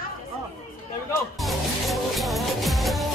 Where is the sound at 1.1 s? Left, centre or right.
Centre.